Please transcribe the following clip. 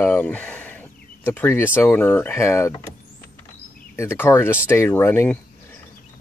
The previous owner had, the car just stayed running.